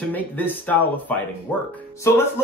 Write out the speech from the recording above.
To make this style of fighting work. So let's look